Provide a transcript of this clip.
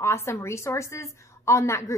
Awesome resources on that group.